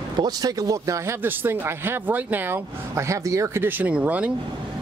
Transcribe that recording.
But let's take a look. Now I have this thing, I have right now, I have the air conditioning running.